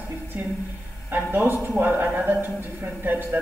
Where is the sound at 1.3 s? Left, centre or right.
Right.